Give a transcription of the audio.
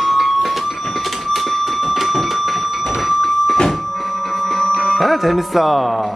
아, 재밌어.